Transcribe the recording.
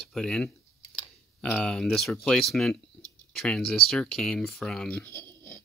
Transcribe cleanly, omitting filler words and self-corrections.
to put in. This replacement transistor came from